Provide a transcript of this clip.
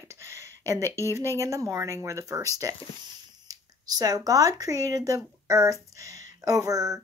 And the evening and the morning were the first day. So God created the earth over